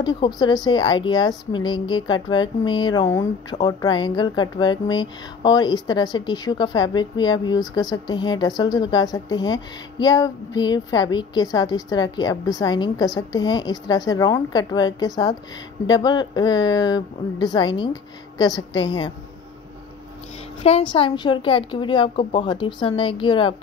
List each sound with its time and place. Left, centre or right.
0.0 s speech: centre
20.6 s speech: left